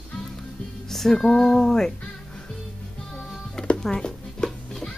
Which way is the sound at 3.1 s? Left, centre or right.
Centre.